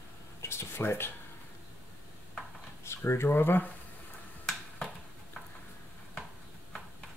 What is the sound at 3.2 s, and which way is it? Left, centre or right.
Speech, left.